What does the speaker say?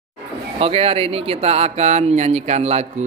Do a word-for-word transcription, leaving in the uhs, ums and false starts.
Oke, hari ini kita akan menyanyikan lagu.